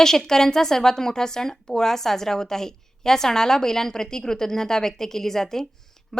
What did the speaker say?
शेतकऱ्यांचा सर्वात मोठा सण पोळा साजरा होत आहे. या सणाला बैलांप्रती कृतज्ञता व्यक्त केली जाते.